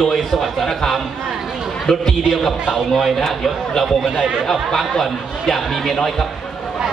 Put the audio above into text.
โดยสวัสดิ์สารคาม ดนตรีเดียวกับเต่างอยนะฮะเดี๋ยวเราพงกันได้เลยเอ้าฟังก่อนอยากมีเมียน้อยครับ